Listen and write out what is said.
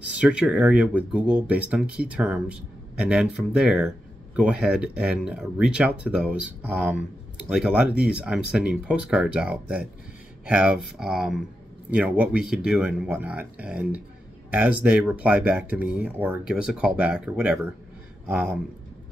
Search your area with Google based on key terms, and then from there, go ahead and reach out to those. Like a lot of these, I'm sending postcards out that have, you know, what we can do and whatnot. And as they reply back to me or give us a call back or whatever,